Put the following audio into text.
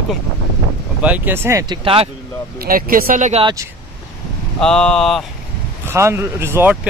भाई कैसे हैं? ठीक ठाक। कैसा लगा आज खान रिजॉर्ट पे?